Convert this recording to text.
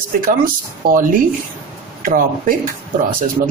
Becomes polytropic process.